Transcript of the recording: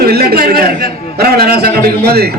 வெளிநாட்டுக்கு போயிட்டாரு. பரவாயில்ல ராசா அப்படிங்கும் போது.